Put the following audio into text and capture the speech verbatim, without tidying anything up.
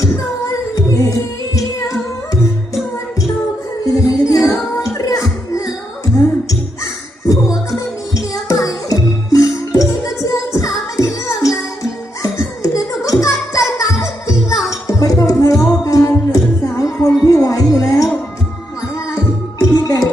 ต้นเดียวต้นตก เป็นยังไงนะเนี่ย รัก ฮะ ผัวก็ไม่มีเมียใหม่ พี่ก็เชื่อช้าไม่ได้เรื่องเลย เดี๋ยวหนูก็กั้นใจตายจริงๆหรอก ไม่ต้องทะเลาะกันสามคนพี่ไหวอยู่แล้ว ไหวอะไร พี่แบ่ง